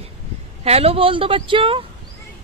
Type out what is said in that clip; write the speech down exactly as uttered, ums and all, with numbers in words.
Hello बोल दो बच्चों।